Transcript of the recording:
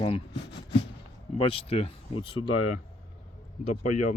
Вам. Бачите, от сюди я допаяв.